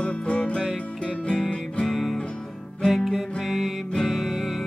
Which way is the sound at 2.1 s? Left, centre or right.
Centre.